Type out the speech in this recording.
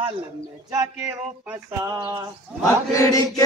में जाके वो फंसा। मकड़ी के।